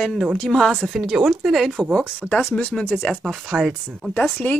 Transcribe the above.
Und die Maße findet ihr unten in der Infobox. Und das müssen wir uns jetzt erstmal falzen. Und das legen